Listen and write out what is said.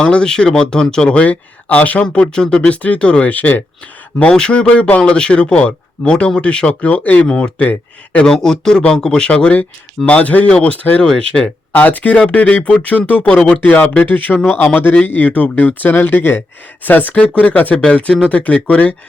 বাংলাদেশের মধ্যাঞ্চল হয়ে আসাম পর্যন্ত বিস্তৃত রয়েছে। মৌসুমী বায়ু বাংলাদেশের উপর মোটামুটি সক্রিয় এই মুহূর্তে এবং উত্তর বঙ্গোপসাগরে মাঝারি অবস্থায় রয়েছে। আজকের আপডেট এই পর্যন্ত। পরবর্তী আপডেটের জন্য আমাদের এই ইউটিউব নিউজ চ্যানেলটিকে সাবস্ক্রাইব করে কাছে বেল চিহ্নতে ক্লিক করে।